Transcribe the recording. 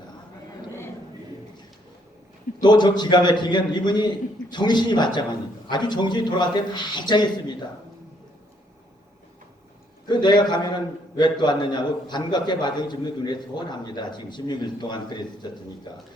또 저 기가 막히면 이분이 정신이 바짝하니까 아주 정신이 돌아갈 때 바짝했습니다. 그 내가 가면은 왜 또 왔느냐고 반갑게 받은 지금도 눈에 선합니다. 지금 16일 동안 그랬었으니까.